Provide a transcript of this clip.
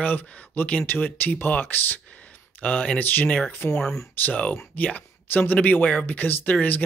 Of, look into it, TPOXX, in its generic form. So yeah, something to be aware of because there is going